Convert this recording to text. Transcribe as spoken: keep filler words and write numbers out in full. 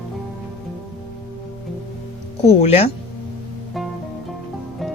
Куля.